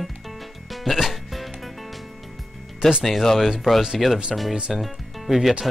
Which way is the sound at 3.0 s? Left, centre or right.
Centre.